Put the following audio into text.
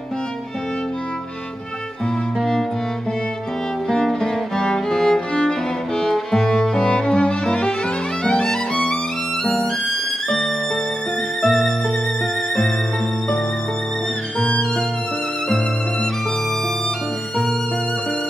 (no speech)